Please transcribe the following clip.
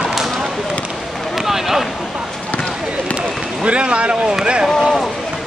We line up? We didn't line up over there.